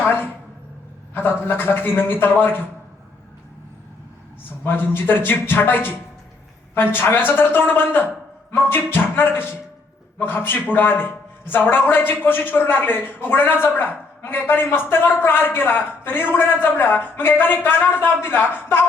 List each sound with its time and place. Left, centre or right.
0.0 s a sound: left
1.1 s a man's voice: left
4.6 s a man's voice: left